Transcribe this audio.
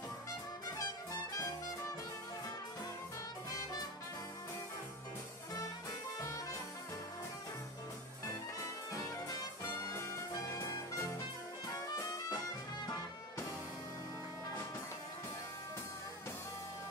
(no speech)